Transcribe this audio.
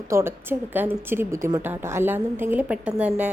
തുടച്ചെടുക്കാൻ ഇച്ചിരി ബുദ്ധിമുട്ടാട്ടോ. അല്ലാന്നുണ്ടെങ്കിൽ പെട്ടെന്ന് തന്നെ.